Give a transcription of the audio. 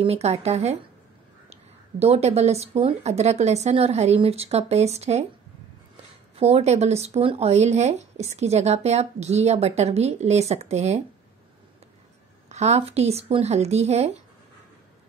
में काटा है। 2 टेबलस्पून अदरक लहसुन और हरी मिर्च का पेस्ट है। 4 टेबलस्पून ऑयल है, इसकी जगह पे आप घी या बटर भी ले सकते हैं। ½ टीस्पून हल्दी है।